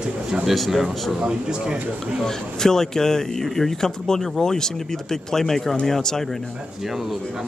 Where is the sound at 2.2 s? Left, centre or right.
Centre.